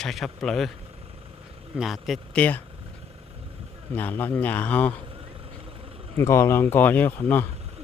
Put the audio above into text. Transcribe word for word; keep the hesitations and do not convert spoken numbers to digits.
Trái sắp lỡ nhà tê tia nhà lo nhà ho gò lo gò như nó.